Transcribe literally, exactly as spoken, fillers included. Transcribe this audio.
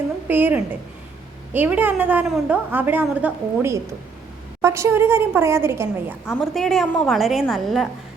എന്നും പേരുണ്ട്. എവിടെ അന്നദാനമുണ്ടോ അവിടെ അമൃത ഓടിയെത്തും. പക്ഷെ ഒരു കാര്യം പറയാതിരിക്കാൻ വയ്യ, അമൃതയുടെ അമ്മ വളരെ നല്ല.